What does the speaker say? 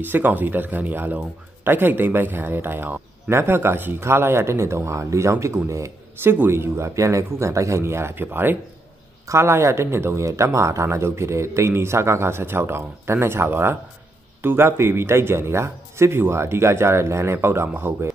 စစ်ကောင်စီတပ်စခန်းတွေအားလုံးတိုက်ခိုက်သိမ်းပိုက်ခံရတဲ့တိုင်အောင်နတ်ဖက်ကရှိခါလာရ123ဟာလေကြောင်းပစ်ကူနဲ့စစ်ကူတွေယူကပြန်လည်ခုခံတိုက်ခိုက်နေရတာဖြစ်ပါတယ်။ခါလာရ123ရဲ့တပ်မဟာဌာနချုပ်ဖြစ်တဲ့တိန်နီစကခ16တောင်တန်းနဲ့ချသွားတာသူကပေပြီးတိုက်ကြံနေတာစစ်ဖြူဟာအဓိကကြတဲ့လမ်းလဲပေါက်တာမဟုတ်ပဲ။